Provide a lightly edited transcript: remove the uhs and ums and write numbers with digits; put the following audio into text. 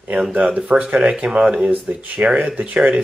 And the first card that came out is the Chariot. The Chariot